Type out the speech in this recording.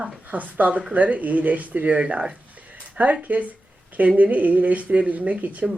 Hastalıkları iyileştirirler. Herkes kendini iyileştirebilmek için.